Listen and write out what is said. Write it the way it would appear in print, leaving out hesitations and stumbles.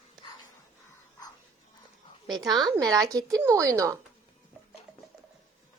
Metehan, merak ettin mi oyunu?